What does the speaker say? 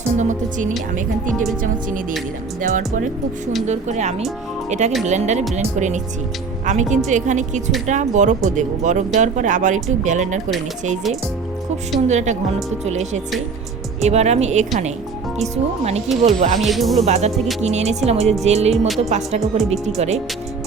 পছন্দ মতো চিনি, আমি এখানে 3 টেবিল চামচ চিনি দিয়ে দিলাম। দেওয়ার পরে খুব সুন্দর করে আমি এটাকে ব্লেন্ডারে ব্লেন্ড করে নিচ্ছি। আমি কিন্তু এখানে কিছুটা বরফও দেবো। বরফ দেওয়ার পরে আবার একটু ব্লেন্ডার করে নিচ্ছি। এই যে খুব সুন্দর একটা ঘনত্ব চলে এসেছে। এবার আমি এখানে কিছু মানে কি বলবো, আমি এগুলো বাজার থেকে কিনে এনেছিলাম, ওই যে জেলির মতো 5 টাকা করে বিক্রি করে।